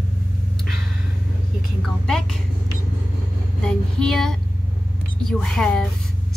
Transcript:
You can go back. Then here you have